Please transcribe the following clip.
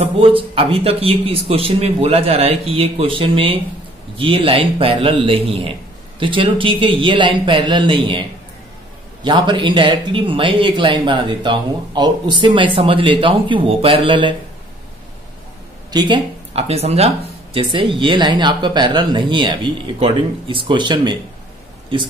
Suppose अभी तक ये इस क्वेश्चन में बोला जा रहा है कि ये क्वेश्चन में ये लाइन पैरेलल नहीं है, तो चलो ठीक है ये लाइन पैरेलल नहीं है, यहां पर इनडायरेक्टली मैं एक लाइन बना देता हूं और उससे मैं समझ लेता हूं कि वो पैरेलल है। ठीक है, आपने समझा? जैसे ये लाइन आपका पैरेलल नहीं है अभी अकॉर्डिंग इस क्वेश्चन में, इस।